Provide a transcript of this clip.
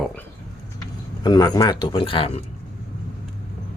มันมากมากตัวเพิ่นขาม